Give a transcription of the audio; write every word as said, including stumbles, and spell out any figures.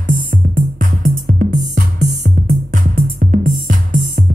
(no speech)